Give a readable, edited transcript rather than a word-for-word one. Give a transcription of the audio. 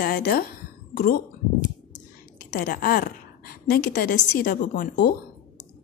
Ada group, kita ada R dan kita ada C double bond O.